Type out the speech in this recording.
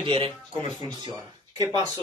Vedere come funziona. Che passo